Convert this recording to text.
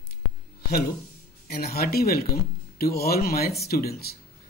Hello and a hearty welcome to all my students.